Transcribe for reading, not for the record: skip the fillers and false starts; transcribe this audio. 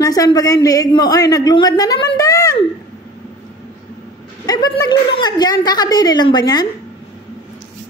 Nasaan ba yung liig mo? Ay, naglungad na naman, Dang! Ay, ba't naglulungad yan? Kakadede lang ba niyan?